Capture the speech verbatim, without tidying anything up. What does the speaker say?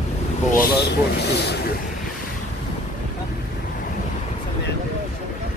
Kovalar boş gözüküyor.